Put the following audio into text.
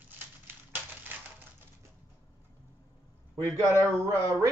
We've got a